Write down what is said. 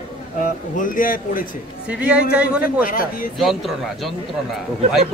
হলদিয়ায় পড়েছে। সিবিআই চাই বলে পোস্টার। যন্ত্রণা, যন্ত্রণা। ভাইপো।